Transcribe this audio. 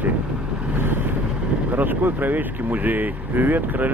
Городской краеведческий музей. Бювет короля.